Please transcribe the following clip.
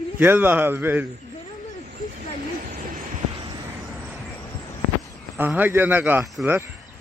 Gel bakalım Eylül. Ben onları kuş zannettim. Aha gene kalktılar.